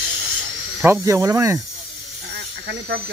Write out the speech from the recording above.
พร้อมเกี่ยวหมดแล้วมั้งเนี่ย คันนี้พร้อม